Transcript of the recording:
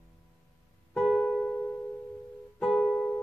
(no speech)